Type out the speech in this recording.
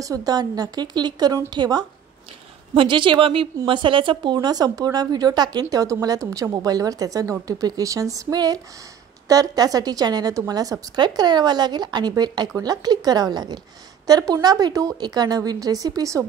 सुद्धा नक्की क्लिक करून ठेवा, म्हणजे जेव्हा मी मसाल्याचा पूर्ण संपूर्ण व्हिडिओ टाकेन तेव्हा तुम्हाला तुमच्या मोबाईलवर त्याचं नोटिफिकेशन्स मिळेल. तर त्यासाठी चॅनलला तुम्हाला सबस्क्राईब करावं लागेल आणि बेल आयकॉनला क्लिक करावं लागेल. तर पुन्हा भेटू एका नवीन रेसिपीसोबत.